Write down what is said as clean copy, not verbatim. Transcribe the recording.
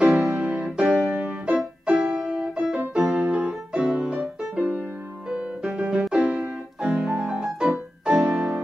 (no speech)